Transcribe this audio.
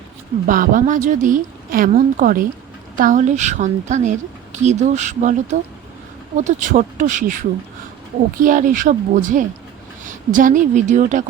বাবা মা যদি এমন করে তাহলে সন্তানের কী দোষ বলো তো? ও তো ছোট্ট শিশু, ও কি আর এসব বোঝে? জানি ভিডিওটা।